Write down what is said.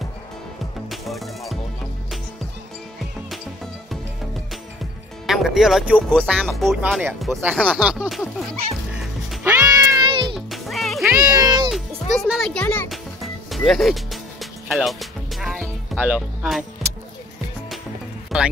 អូចាំមករហូតមកញ៉ាំកាទៀវឥឡូវជួបគ្រួសារមកពូជមកនេះគ្រួសារមក Hi. Hi. It still smell like donut. Really? Hello. Hi. Hello. Hi.